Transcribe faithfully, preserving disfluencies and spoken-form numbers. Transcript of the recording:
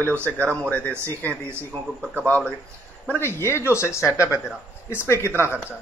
उससे गर्म हो रहे थे, सीखें थी, सीखों के ऊपर कबाब लगे। मैंने कहा ये जो सेटअप है तेरा, इस पे कितना खर्चा है?